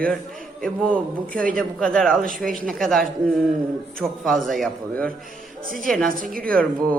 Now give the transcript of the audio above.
Ve bu köyde bu kadar alışveriş ne kadar çok fazla yapılıyor. Sizce nasıl giriyor bu?